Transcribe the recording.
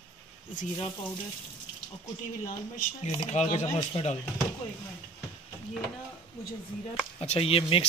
ज़ीरा पाउडर और कुटी हुई लाल मिर्च ना ये निकाल के चम्मच में डाल दो। एक मिनट, ये ना मुझे ज़ीरा। अच्छा, ये मिक्स।